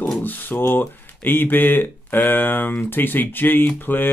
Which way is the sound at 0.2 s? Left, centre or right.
Left.